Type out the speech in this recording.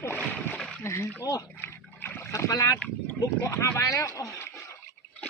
โอ้ สัตว์ประหลาดบุกเกาะฮาวายแล้ว